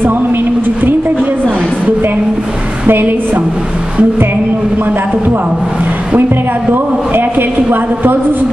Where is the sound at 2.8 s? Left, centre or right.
Right.